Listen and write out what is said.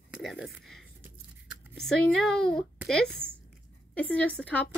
Look at this. So you know, this is just the top.